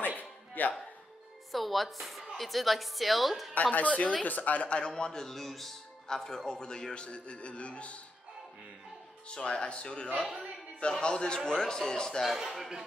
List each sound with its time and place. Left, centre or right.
0.2 s music: left
1.5 s speech: centre
3.7 s speech: left
4.6 s a man's voice: left
9.3 s a man's voice: left
12.3 s a man's voice: centre